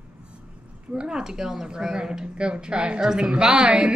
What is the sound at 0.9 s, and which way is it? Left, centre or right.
A woman's voice, centre.